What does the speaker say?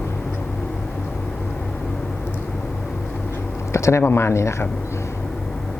ก็จะได้ประมาณนี้นะครับ